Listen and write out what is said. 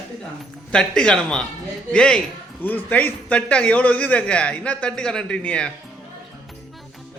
தட்டு காணுமா? ஏய், உன் சைஸ் தட்டு அங்கே எவ்வளோ இருக்குது அங்கே? என்ன தட்டு காணன்றீ நீ?